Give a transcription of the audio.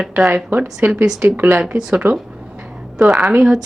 Tripod, selfie স্টিকগুলো আর কি ছোটো। তো আমি হচ্ছে।